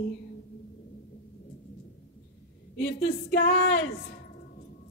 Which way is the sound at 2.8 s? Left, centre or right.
Left.